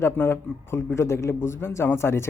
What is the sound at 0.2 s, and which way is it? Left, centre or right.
Speech, left.